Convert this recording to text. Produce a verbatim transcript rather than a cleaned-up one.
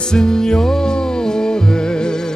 Signore.